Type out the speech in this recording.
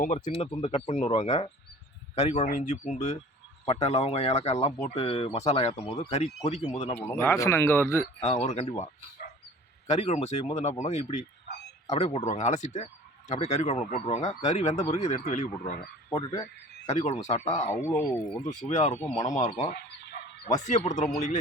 ஒரு சின்ன துண்டு கட் பண்ணி வருவாங்க. கறி குழம்பு இஞ்சி பூண்டு பட்டை லவங்கம் ஏலக்காய் எல்லாம் போட்டு மசாலா ஏற்றும் போது கறி கொதிக்கும் போது என்ன பண்ணுவாங்க, வாசனை அங்கே வருது. வரும் கண்டிப்பாக. கறி குழம்பு செய்யும் போது என்ன பண்ணுவாங்க, இப்படி அப்படியே போட்டுருவாங்க. அலசிட்டு அப்படியே கறி குழம்புல போட்டுருவாங்க. கறி வெந்த பிறகு இதை எடுத்து வெளியே போட்டுருவாங்க. போட்டுட்டு கறி குழம்பு சாப்பிட்டா அவ்வளோ வந்து சுவையாக இருக்கும், மணமாக இருக்கும். வசியப்படுத்துகிற மூலிகையில்.